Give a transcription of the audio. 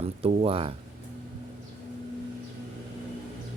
ตัว